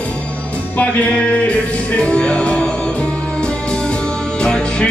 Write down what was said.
Поверь в себя.